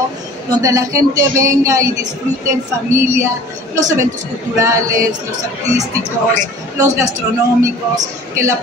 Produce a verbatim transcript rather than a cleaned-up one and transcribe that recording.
Donde la gente venga y disfrute en familia los eventos culturales, los artísticos, los gastronómicos, que la